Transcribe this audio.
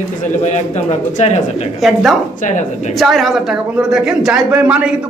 নিতে চাইলে ভাই একদম রাখবো 4000 টাকা। একদম 4000 টাকা। 4000 টাকা। বন্ধুরা দেখেন, জাহিদ ভাই মানে কিন্তু।